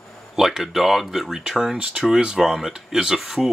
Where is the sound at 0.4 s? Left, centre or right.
Centre.